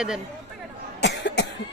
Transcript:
দেন।